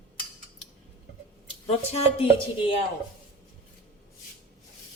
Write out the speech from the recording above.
รสชาติดีทีเดียว